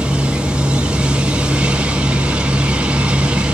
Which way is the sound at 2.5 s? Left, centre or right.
Right.